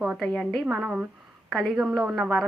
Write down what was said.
పోతాయండి. మనం కలియుగంలో ఉన్న వర.